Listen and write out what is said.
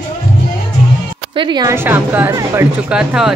फिर यहाँ शाम का अर्घ पड़ चुका था और।